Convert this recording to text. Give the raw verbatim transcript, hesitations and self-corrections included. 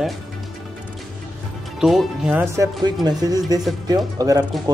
है। तो यहाँ से आप क्विक मैसेजेस दे सकते हो अगर आपको।